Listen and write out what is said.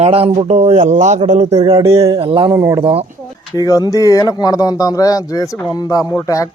ಬೇಡ ಅಂದ್ಬಿಟ್ಟು ಎಲ್ಲ ಕಡೆಲೂ ತಿರುಗಾಡಿ ಎಲ್ಲಾನು ನೋಡ್ದೋ. ಈಗ ಹಂದಿ ಏನಕ್ಕೆ ಮಾಡ್ದೋ ಅಂತಂದರೆ JC ಒಂದು 3 ಟ್ಯಾಕ್ಟ್ರ್.